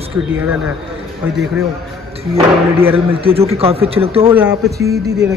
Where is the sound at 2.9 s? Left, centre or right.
Centre.